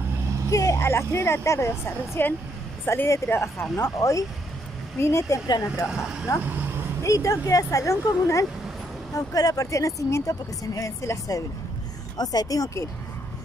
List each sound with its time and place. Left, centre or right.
0.5 s vehicle: left
0.7 s speech: left
6.4 s speech: right
7.0 s speech: left
9.1 s speech: left
12.2 s speech: left